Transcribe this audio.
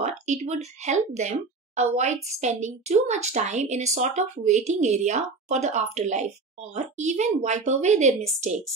It would help them avoid spending too much time in a sort of waiting area for the afterlife, or even wipe away their mistakes.